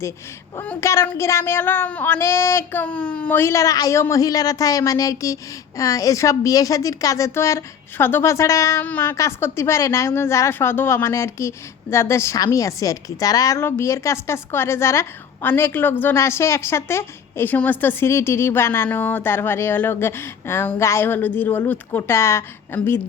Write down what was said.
কারণ গ্রামে হলো অনেক মহিলারা, আয়ো মহিলারা থাকে, মানে আর কি এসব বিয়ে শাদির কাজে তো আর সধবা ছাড়া কাজ করতে পারে না। যারা সধবা মানে আর কি যাদের স্বামী আছে আর কি, তারা হলো বিয়ের কাজ টাজ করে। যারা অনেক লোকজন আসে একসাথে, এই সমস্ত সিঁড়ি টিড়ি বানানো, তারপরে হলো গায়ে হলুদির হলুদ কোটা।